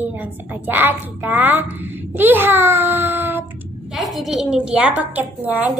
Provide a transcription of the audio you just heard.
Langsung aja kita lihat. Guys, jadi ini dia paketnya.